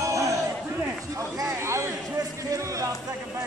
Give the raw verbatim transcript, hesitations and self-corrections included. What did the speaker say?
Okay, I was just kidding about second base.